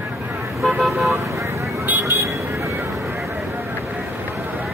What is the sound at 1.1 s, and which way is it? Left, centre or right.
Vehicle, right.